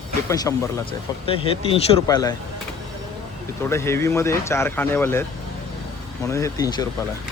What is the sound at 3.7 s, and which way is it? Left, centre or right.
Speech, centre.